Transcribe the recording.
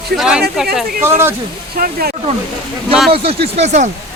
Colour আছে। জামাই ষষ্ঠী special.